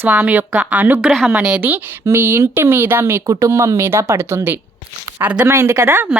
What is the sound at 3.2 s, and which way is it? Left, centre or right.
A woman's voice, right.